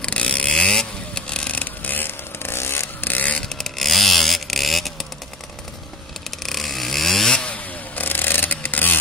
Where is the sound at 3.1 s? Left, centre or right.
Left.